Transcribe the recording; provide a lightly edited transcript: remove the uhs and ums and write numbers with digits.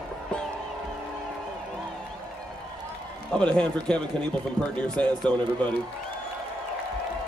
How about a hand for Kevin Kniebel from Pert Near Sandstone, everybody?